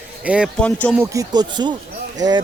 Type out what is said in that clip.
পঞ্চমুখী কচু।